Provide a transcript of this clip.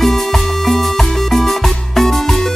(no speech)